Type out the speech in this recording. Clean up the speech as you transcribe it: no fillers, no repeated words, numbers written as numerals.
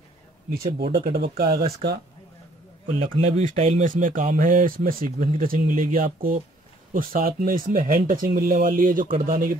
नीचे border cutwork का आएगा इसका, और लखनवी स्टाइल में इसमें काम है। इसमें सीक्वेंस की टचिंग मिलेगी आपको, और साथ में इसमें हैंड टचिंग मिलने वाली है जो कटदाने की।